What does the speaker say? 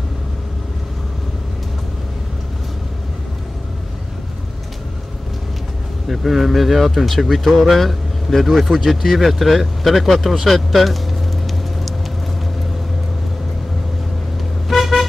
Il primo immediato inseguitore, le due fuggitive 3, 347.